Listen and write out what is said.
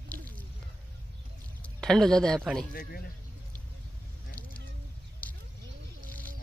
ठंडो ज्यादा है पानी।